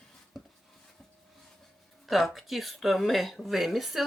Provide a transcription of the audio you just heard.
Так, тісто ми вимісили.